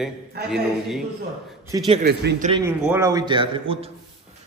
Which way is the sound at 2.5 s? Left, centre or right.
Centre.